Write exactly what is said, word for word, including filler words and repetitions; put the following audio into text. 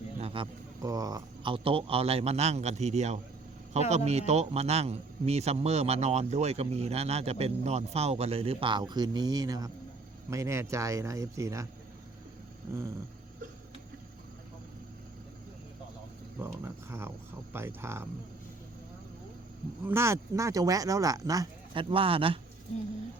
นะครับ ก็เอาโต๊ะเอาอะไรมานั่งกันทีเดียว เขาก็มีโต๊ะมานั่ง มีซัมเมอร์มานอนด้วยก็มีนะ น่าจะเป็นนอนเฝ้ากันเลยหรือเปล่าคืนนี้นะครับ ไม่แน่ใจนะ FC นะอืมบอกนักข่าวเข้าไปถาม น่าน่าจะแวะแล้วล่ะนะแอดว่านะ อือฮึ